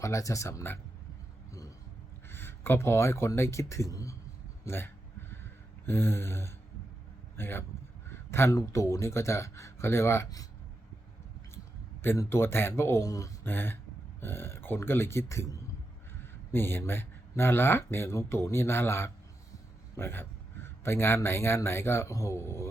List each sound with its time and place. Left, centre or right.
0.0 s speech: left
2.3 s speech: left
4.6 s speech: left
12.1 s speech: left
12.4 s speech: left
13.0 s speech: left
13.4 s speech: left
16.5 s a man's voice: left
20.7 s a sound: left
21.2 s speech: left